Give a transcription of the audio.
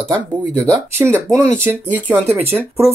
Zaten bu videoda. Şimdi bunun için ilk yöntem için